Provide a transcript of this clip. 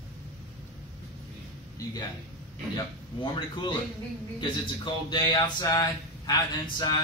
You got it. Yep. Warmer to cooler. Because it's a cold day outside, hot inside.